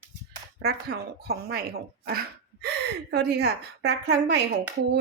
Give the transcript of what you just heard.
รักของใหม่ของ โทษทีค่ะ รักครั้งใหม่ของคุณ